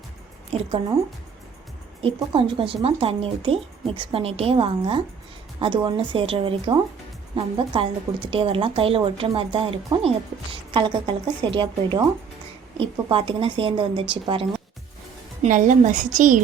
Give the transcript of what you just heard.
இருக்கணும். இப்போ கொஞ்சம் கொஞ்சமாக தண்ணி ஊற்றி மிக்ஸ் பண்ணிகிட்டே வாங்க. அது ஒன்று சேர்கிற வரைக்கும் நம்ம கலந்து கொடுத்துட்டே வரலாம். கையில் ஒட்டுற மாதிரி தான் இருக்கும். நீங்கள் கலக்க கலக்க சரியாக போயிடும். இப்போ பார்த்திங்கன்னா சேர்ந்து வந்துச்சு பாருங்கள். நல்லா மசிச்சு.